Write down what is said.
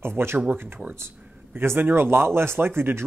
of what you're working towards, because then you're a lot less likely to